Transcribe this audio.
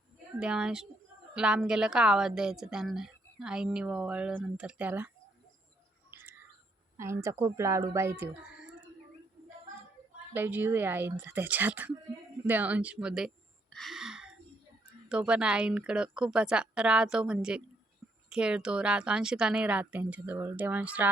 देवांश लांब गेलं का आवाज द्यायचा त्यांना. आईंनी ओवाळलं नंतर त्याला. आईंचा खूप लाडू बाई त्यो, लय जीव आहे आईंचा त्याच्यात देवांशमध्ये. तो पण आईंकडं खूप असा राहतो, म्हणजे खेळतो राहतो. अंशिका नाही राहत त्यांच्याजवळ, देवांश.